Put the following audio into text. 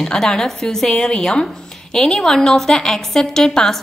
അതാണ് Fusarium. Any one of the accepted.